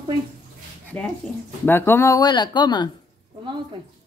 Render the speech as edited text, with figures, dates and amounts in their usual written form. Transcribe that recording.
Pues, gracias. Va, coma, abuela, coma. Comamos pues.